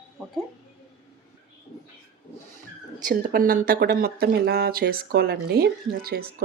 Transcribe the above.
Okay, చింతపండు అంతా కూడా మొత్తం ఇలా చేసుకోవాలండి. ఇలా చేసుకొని.